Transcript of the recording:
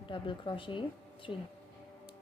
Double crochet 3.